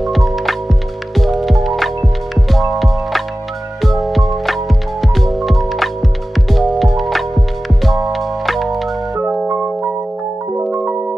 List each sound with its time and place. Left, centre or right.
0.0 s music: centre
10.5 s music: right